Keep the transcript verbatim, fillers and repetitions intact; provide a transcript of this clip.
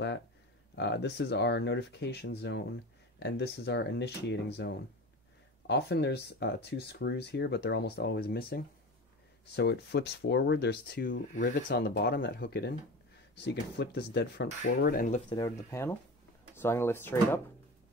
That. Uh, this is our notification zone, and this is our initiating zone. Often there's uh, two screws here, but they're almost always missing. So it flips forward. There's two rivets on the bottom that hook it in. So you can flip this dead front forward and lift it out of the panel. So I'm gonna lift straight up.